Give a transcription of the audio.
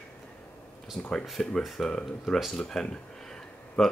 Doesn't quite fit with the rest of the pen. But